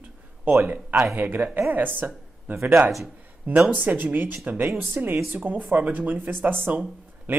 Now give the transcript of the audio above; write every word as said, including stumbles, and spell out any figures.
Olha, a regra é essa, não é verdade? Não se admite também o silêncio como forma de manifestação.